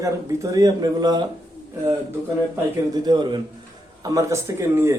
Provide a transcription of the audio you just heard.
টাকার ভিতরেই আপনি এগুলা দোকানে পাইকারি দিতে পারবেন আমার কাছ থেকে নিয়ে।